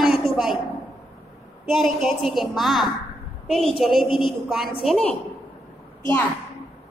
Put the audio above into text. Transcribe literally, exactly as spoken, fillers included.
હતો ભાઈ? ત્યારે કહે છે કે માં, પેલી જલેબીની દુકાન છે ને ત્યાં.